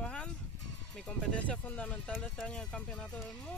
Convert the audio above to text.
Trabajando. Mi competencia fundamental de este año es el Campeonato del Mundo.